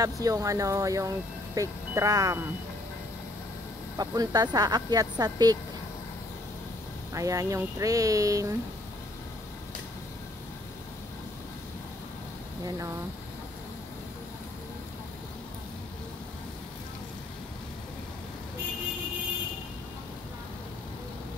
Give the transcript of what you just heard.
Yung ano, yung Peak Tram. Papunta sa akyat sa peak. Ayan yung train. Ayan o.